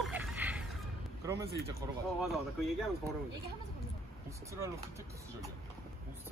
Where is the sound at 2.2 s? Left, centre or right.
Centre.